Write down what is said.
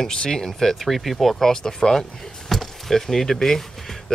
Seat and fit three people across the front if need to be.